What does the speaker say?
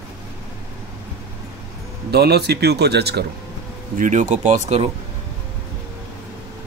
दोनों CPU को जज करो, वीडियो को पॉज करो।